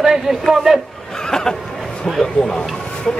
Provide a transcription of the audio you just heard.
選手に質問です。そんなコーナー。